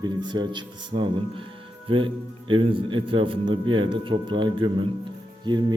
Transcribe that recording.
Bilgisayar çıktısını alın ve evinizin etrafında bir yerde toprağa gömün. 20.